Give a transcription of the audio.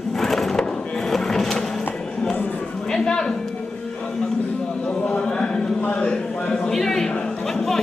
And battle. Leader, 1 point.